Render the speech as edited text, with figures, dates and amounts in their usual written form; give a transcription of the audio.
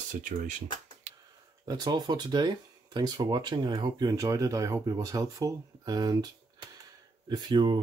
Situation. That's all for today. Thanks for watching. I hope you enjoyed it. I hope it was helpful. And if you